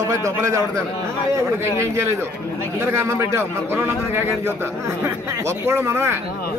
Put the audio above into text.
రూపాయి దొబ్బలేదు ఎవరిదాన్ని, ఎవరికి ఏం చేయలేదు. అందరికి అన్నం పెట్టాం. మన కుర్రోళ్ళందరికీ కేకేని చూస్తా ఒక్కోళ్ళు మనమే.